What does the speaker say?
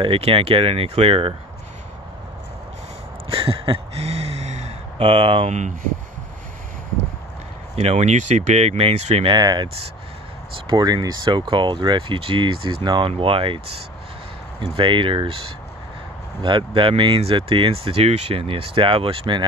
It can't get any clearer. You know, when you see big mainstream ads supporting these so-called refugees, these non-whites, invaders, that means that the institution, the establishment